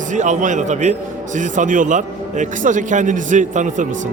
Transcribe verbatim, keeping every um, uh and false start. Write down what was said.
Sizi Almanya'da tabii sizi tanıyorlar. E, kısaca kendinizi tanıtır mısınız?